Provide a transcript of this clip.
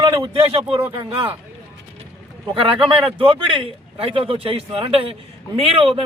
ఉద్దేశపూర్వకంగా ఒక రకమైన దోపిడీ రైతులతో చేయిస్తున్నారు. అంటే మీరు.